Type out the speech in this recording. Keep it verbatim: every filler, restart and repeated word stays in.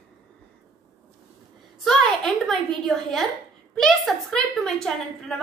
So I end my video here. Please subscribe to my channel Pranava.